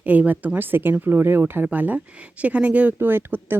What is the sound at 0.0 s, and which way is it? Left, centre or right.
Speech, centre.